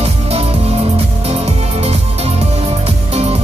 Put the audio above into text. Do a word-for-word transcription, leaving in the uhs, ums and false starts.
(no speech)